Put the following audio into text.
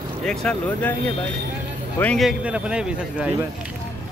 एक साल हो जाएंगे भाई, होएंगे एक दिन अपने भी सब्सक्राइबर।